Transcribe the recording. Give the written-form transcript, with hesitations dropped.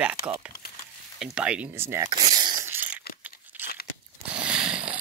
Back up and biting his neck.